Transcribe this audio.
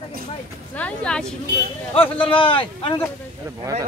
ও সুলতান ভাই, আসুন তো।